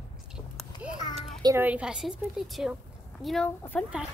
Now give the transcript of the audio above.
It already passed his birthday too. You know, a fun fact.